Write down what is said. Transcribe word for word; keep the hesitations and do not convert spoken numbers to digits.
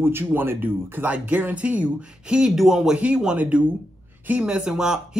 What you want to do. Because I guarantee you, he doing what he want to do. He messing around. He